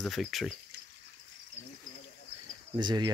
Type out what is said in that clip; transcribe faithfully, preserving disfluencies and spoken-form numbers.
The fig tree. This area.